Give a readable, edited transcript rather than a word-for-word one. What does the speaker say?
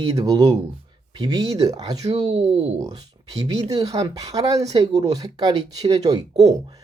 Blue, vivid, 아주 vivid한 파란색으로 색깔이 칠해져 있고.